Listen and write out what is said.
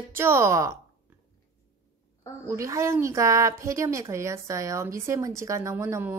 죠? 우리 하영이가 폐렴에 걸렸어요. 미세먼지가 너무너무.